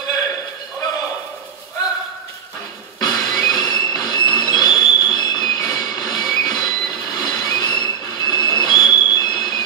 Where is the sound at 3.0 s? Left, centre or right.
Left.